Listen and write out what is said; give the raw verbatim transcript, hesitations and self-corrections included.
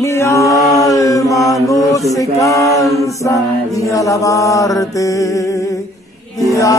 Mi alma no se cansa de alabarte. De